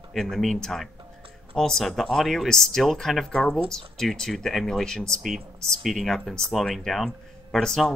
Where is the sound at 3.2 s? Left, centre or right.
Centre.